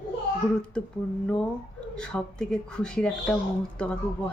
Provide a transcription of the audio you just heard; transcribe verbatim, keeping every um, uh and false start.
গুরুত্বপূর্ণ, সব থেকে খুশির একটা মুহূর্ত আমাকে উপহার।